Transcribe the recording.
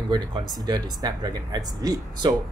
Going to consider the Snapdragon X Elite. So